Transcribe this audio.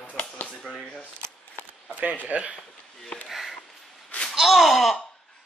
I painted your head. Yeah. Oh!